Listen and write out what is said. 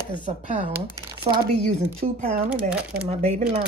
It's a pound. So I'll be using 2 pounds of that that my baby llama.